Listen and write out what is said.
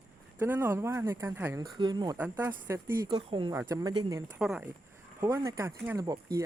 ก็แน่นอนว่าในการถ่ายกลางคืนโหมด Ultra Steady ก็คงอาจจะไม่ได้เน้นเท่าไหร่ เพราะว่าในการใช้งานระบบ